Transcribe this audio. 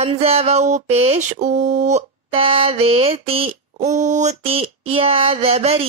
हमज़ा वाव पेश ऊ, ता ज़ेर ती, ऊती, या ज़बर।